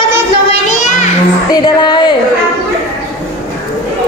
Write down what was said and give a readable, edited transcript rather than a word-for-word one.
ติดแล้วไหมเนี่ย ติดอะไร